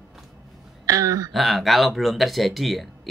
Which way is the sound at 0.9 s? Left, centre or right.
Right.